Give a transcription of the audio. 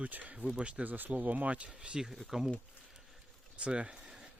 Вибачте за слово, мать, всіх, кому це.